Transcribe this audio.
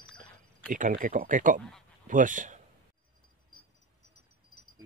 Ikan kekok-kekok, bos.